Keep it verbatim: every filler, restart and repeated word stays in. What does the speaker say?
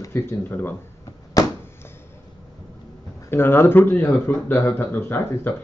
fifteen twenty-one. In another protein, you have a protein that have a pattern looks like it's.